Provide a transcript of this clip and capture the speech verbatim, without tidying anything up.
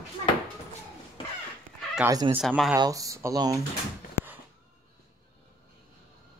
Guys, I'm inside my house alone.